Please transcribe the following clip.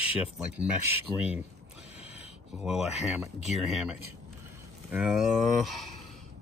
Shift like mesh screen. A little hammock, gear hammock.